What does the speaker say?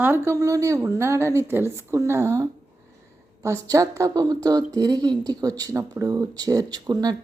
మార్గంలోనే ఉన్నాడని తెలుసుకున్న పశ్చాత్తాపంతో తిరిగి ఇంటికి వచ్చినప్పుడు చేర్చుకున్నట్టు.